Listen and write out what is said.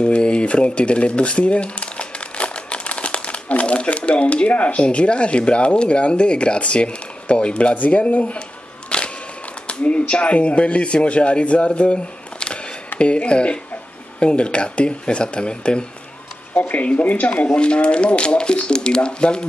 I fronti delle bustine. Allora, abbiamo un Jirachi. Un Jirachi, bravo, grande e grazie. Poi Blaziken. Un Charizard. Un bellissimo Charizard. E un Delcatty, esattamente. Ok, incominciamo con, non lo so, la più stupida.